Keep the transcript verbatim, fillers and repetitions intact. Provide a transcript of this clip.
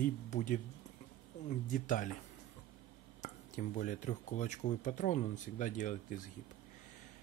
Будет детали. Тем более трехкулачковый патрон, он всегда делает изгиб.